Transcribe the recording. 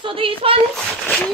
So these ones.